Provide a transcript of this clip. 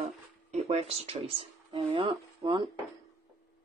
It works a treat. There we are, one.